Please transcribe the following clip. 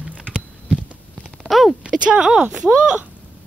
Oh, it turned off. What?